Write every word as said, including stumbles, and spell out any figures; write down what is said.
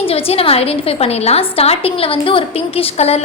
வச்சு நம்ம ஐடென்டிஃபை பண்ணிடலாம். ஸ்டார்டிங்கில் வந்து ஒரு பிங்கிஷ் கலரில்.